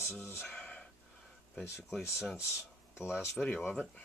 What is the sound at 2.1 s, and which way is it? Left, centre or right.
Speech, centre.